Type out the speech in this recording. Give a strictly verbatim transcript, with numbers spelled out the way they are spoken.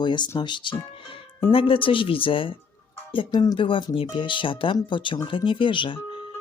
Jasności. I nagle coś widzę, jakbym była w niebie. Siadam, bo ciągle nie wierzę.